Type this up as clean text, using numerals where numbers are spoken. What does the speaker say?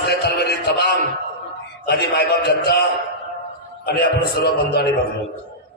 तालुक्यातील तमाम माझी मायबाप जनता आणि आपण सर्व बंधू आणि भगिनी.